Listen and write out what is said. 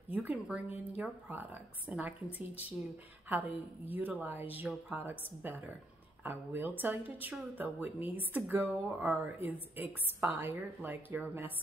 You can bring in your products and I can teach you how to utilize your products better. I will tell you the truth of what needs to go or is expired, like your mascara.